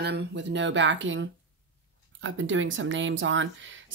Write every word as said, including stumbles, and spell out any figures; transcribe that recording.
With no backing. I've been doing some names on.